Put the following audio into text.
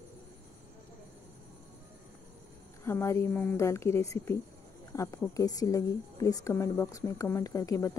हमारी मूंग दाल की रेसिपी आपको कैसी लगी, please comment box में कमेंट करके बताएं।